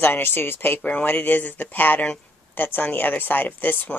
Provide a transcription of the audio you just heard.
Designer Series paper, and what it is is the pattern that's on the other side of this one.